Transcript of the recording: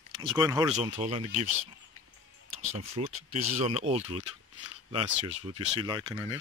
It's going horizontal and it gives some fruit. This is on the old wood, last year's wood. You see lichen on it.